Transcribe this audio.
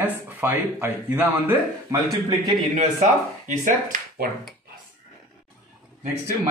5i. இதான் வந்து multiplicate inverse of Z1. Next.